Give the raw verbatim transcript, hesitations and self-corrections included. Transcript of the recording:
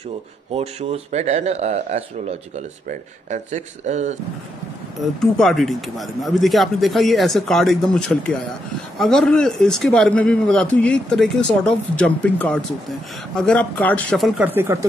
Show, horse shoe spread and uh, astrological spread and six uh, to card reading के बारे में। अभी देखिए, आपने देखा ये ऐसे कार्ड एकदम उछल के आया। अगर इसके बारे में भी मैं बताती हूँ, ये एक तरह के sort of jumping cards होते हैं। अगर आप कार्ड शफल करते करते।